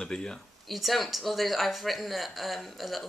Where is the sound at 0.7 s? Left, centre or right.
Centre.